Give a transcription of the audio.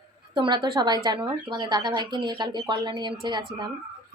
তোমরা তো সবাই জানো, তোমাদের দাদাভাইকে নিয়ে কালকে কল্যাণী এমচে গেছিলাম।